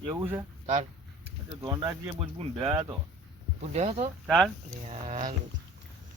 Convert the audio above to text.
એવું છે? તાર. તો ધોન રાખજે, બહુ ભૂંડ્યા હતો. બુઢ્યો હતો. તાર. યાર.